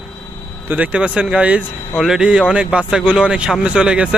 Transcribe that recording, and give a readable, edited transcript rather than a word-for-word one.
তো দেখতে পাচ্ছেন গাইজ, অলরেডি অনেক বাচ্চাগুলো অনেক সামনে চলে গেছে।